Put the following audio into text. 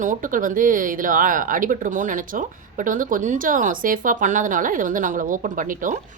நோட்டுகள் வந்து இதில் அடிபட்டுருமோன்னு நினச்சோம். பட் வந்து கொஞ்சம் சேஃபாக பண்ணாதனால இதை வந்து நாங்கள் ஓப்பன் பண்ணிட்டோம்.